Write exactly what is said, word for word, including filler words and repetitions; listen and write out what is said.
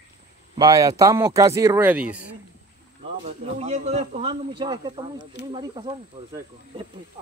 Vaya, estamos casi ready. Yo huyendo de estos ando, muchachos, que están muy, muy maricas son. Por seco.